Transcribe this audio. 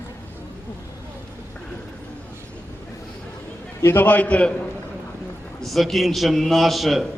І давайте закінчимо наше.